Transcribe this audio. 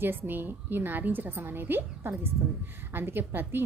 ఈ నారింజ రసం అనేది తొలగిస్తుంది. అందుకే ప్రతి